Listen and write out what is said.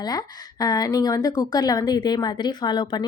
நீங்கள் வந்து குக்கரில் வந்து இதே மாதிரி ஃபாலோ பண்ணி.